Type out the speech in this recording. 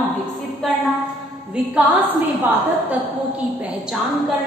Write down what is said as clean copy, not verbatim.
विकसित करना, विकास में बाधक तत्वों की पहचान करना।